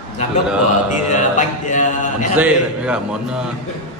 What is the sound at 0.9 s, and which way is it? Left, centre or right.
Speech, left.